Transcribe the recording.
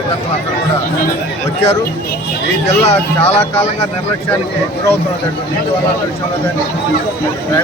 అందరూ కూడా వచ్చారు. ఈ జిల్లా చాలా కాలంగా నిర్లక్ష్యానికి గురవుతున్నది. అటు నీటి వనరుల విషయంలో కానీ.